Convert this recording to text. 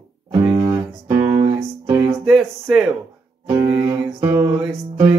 3, 2, 3, desceu. 3, 2, 3.